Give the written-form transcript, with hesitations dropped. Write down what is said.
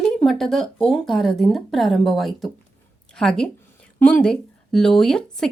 ಮಠದ ಓಂಕಾರದಿಂದ ಪ್ರಾರಂಭವಾಯಿತು. ಹಾಗೆ ಮುಂದೆ ಲೋಯರ್.